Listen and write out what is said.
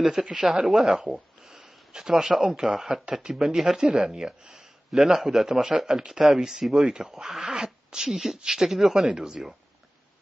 لە فقهیشا هەر وایە. خۆ چ تەماشا ئەوم کە هەر تەرتیببەندی هەر تێدا نییە. لە نەحودا تەماشا الکتابی سیبەوی کە خۆ هەرچی هیچ شتێکی بێ خۆ نەیدۆزیەوە.